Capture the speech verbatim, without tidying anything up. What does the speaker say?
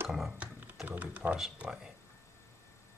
Comma, there will be power supply.